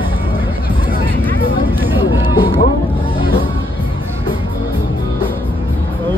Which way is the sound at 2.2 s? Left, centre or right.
Centre.